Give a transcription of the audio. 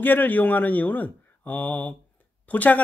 개를 이용하는 이유는 도착을.